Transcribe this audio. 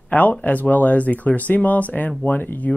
out, as well as the clear CMOS and one